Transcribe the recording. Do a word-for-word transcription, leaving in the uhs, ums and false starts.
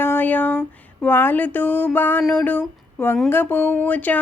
వాలుతూ బాణుడు వంగపువ్వు.